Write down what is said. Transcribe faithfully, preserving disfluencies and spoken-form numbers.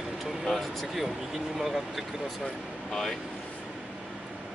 とりあえず次は右に曲がってください。はい。